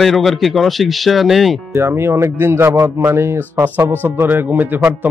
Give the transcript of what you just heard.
এই রোগের কি কোনো চিকিৎসা নেই? আমি অনেকদিন যাবৎ মানে 5-6 বছর ধরে ঘুমাইতে পারতাম।